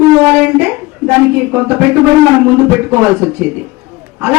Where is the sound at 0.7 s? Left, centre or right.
Right.